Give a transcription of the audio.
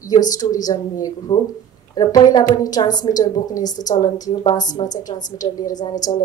यो story जन्मिएको हो। र पहिला पनि ट्रान्समिटर बोक्ने यस्तो चलन थियो, बाँसमा चाहिँ ट्रान्समिटर लिएर जाने चलन।